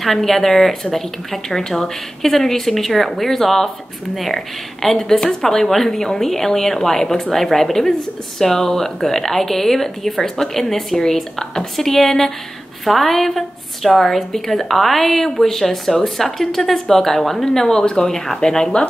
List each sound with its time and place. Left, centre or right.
0.0 s a woman's voice: centre